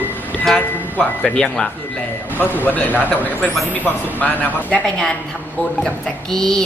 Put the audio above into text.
5 ทุ่มกว่า จะเที่ยงละ คืนแล้วก็ถือว่าเหนื่อยแล้ว แต่วันนี้ก็เป็นวันที่มีความสุขมากนะเพราะ ได้ไปงานทำบุญกับแจ็คกี้